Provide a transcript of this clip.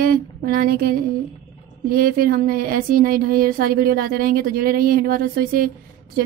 बनाने के लिए फिर हम ऐसी नई ढेर सारी वीडियो लाते रहेंगे। तो जुड़े रहिए हिंडवा रसोई से।